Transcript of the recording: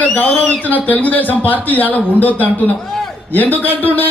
గౌరవం ఇచ్చిన తెలుగుదేశం పార్టీ ఇలా ఉండొద్దు అంటున్నాం. ఎందుకంటున్నా?